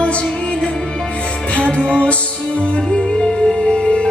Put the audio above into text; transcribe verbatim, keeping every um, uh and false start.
파도 소리.